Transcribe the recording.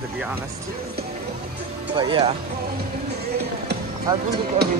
To be honest. But yeah, I think it's every.